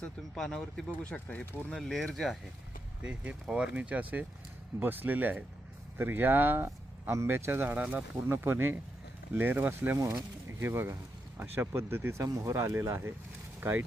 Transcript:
तर तुम्ही पानावरती बघू शकता, हे पूर्ण लेअर जे आहे ते हे फवारणीचे असे बसलेले आहेत. तर ह्या आंब्याच्या झाडाला पूर्णपणे लेअर बसल्यामुळं हे बघा, अशा पद्धतीचा मोहर आलेला आहे. काही.